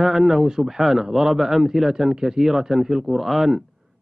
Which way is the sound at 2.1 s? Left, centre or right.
Right.